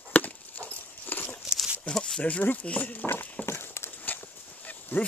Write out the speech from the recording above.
Oh, there's Rufus.